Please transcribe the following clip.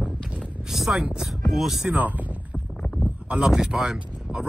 Saint or Sinner. I love this poem. I